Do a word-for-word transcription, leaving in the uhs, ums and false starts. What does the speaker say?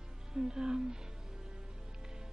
And, um,